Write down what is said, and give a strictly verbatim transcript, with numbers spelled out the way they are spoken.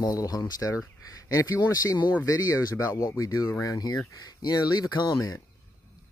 Small little homesteader. And if you want to see more videos about what we do around here, you know, leave a comment.